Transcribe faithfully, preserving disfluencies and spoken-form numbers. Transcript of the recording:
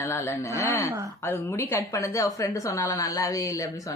நல்லா இல்லைன்னு. அவளுக்கு முடி கட் பண்ணது அவ ஃப்ரெண்டு சொன்னாலும் நல்லாவே இல்லை அப்படின்னு சொன்னா.